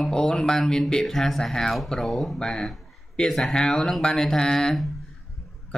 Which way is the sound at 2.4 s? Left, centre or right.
Centre.